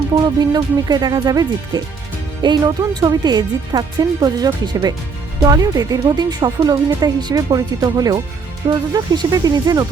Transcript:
সম্পূর্ণ ভিন্ন ভূমিকায় দেখা যাবে জিৎকে। এই নতুন ছবিতে জিৎ থাকছেন প্রযোজক হিসেবে। টলিউডে দীর্ঘদিন সফল অভিনেতা হিসেবে পরিচিত হলেও প্রযোজক হিসেবে তিনি যে নতুন।